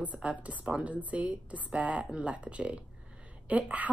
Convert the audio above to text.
Of despondency, despair, and lethargy. It